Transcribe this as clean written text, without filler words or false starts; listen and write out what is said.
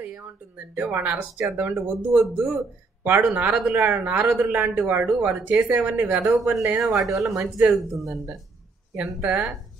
ఏమంటుందంటే వాడిని అరెస్ట్ చేద్దామంటే వద్దు వద్దు, వాడు నారదుడు లాంటి వాడు, వాడు చేసేవన్నీ వెధవ పనులైనా వాటి వల్ల మంచి జరుగుతుందంట. ఎంత